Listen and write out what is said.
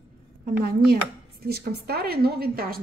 Она не слишком старая, но винтажная.